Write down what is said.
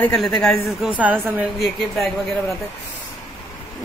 कर लेते हैं गाइस, इसको सारा समय ये के बैग वगैरह बनाते हैं।